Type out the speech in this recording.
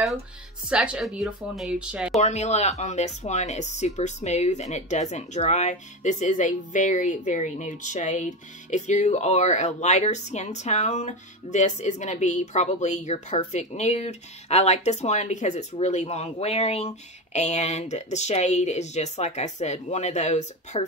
Such a beautiful nude shade. Formula on this one is super smooth and it doesn't dry. This is a very, very nude shade. If you are a lighter skin tone, this is going to be probably your perfect nude. I like this one because it's really long wearing and the shade is just, like I said, one of those perfect.